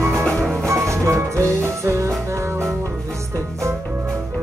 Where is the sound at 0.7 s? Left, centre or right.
Right.